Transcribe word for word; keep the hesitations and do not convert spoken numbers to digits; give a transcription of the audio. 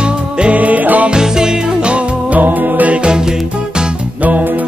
De ami nong le kan ki nong.